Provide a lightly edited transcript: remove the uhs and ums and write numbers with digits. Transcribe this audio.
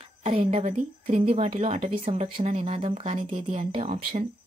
రెండవది, క్రింది వాటిలో అటవీ సంరక్షణ నినాదం కానిదేది అంటే ఆప్షన్